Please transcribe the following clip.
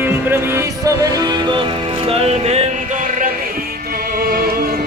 All'improvviso venivo dal vento rapito.